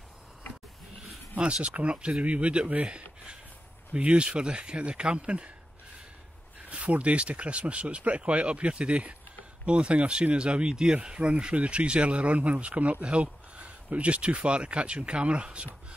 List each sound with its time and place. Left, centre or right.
1.4 s speech: right
6.7 s speech: right